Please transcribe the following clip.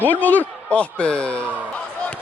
Gol mü olur? Ah be.